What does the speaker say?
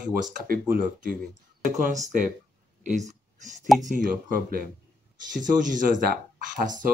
He was capable of doing. Second step is stating your problem. She told Jesus that her